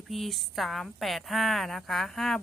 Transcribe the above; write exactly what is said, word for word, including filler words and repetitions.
พี สามแปดห้า นะคะห้า